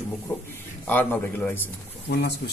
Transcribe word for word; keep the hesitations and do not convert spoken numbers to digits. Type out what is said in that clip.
Mukroh are now regularized in Mukroh. One last question.